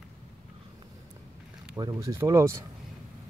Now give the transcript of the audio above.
Alter, was ist da los?